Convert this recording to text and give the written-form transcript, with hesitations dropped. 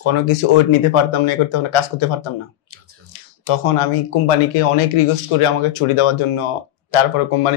কোনো কিছু ওয়েট নিতে পারতাম না, এ করতে পারতাম না, কাজ করতে পারতাম না। তখন আমি কোম্পানিকে অনেক রিকোয়েস্ট করি আমাকে ছুটি দেওয়ার জন্য। তারপরে কোম্পানি।